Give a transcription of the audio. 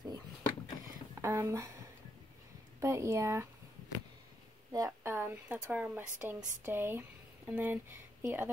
But yeah, that's where our Mustangs stay. And then the other